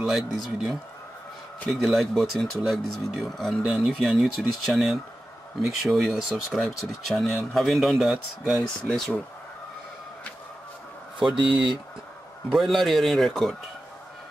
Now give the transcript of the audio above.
Like this video, click the like button to like this video, and then if you are new to this channel, make sure you are subscribed to the channel. Having done that, guys, let's roll. For the broiler rearing record.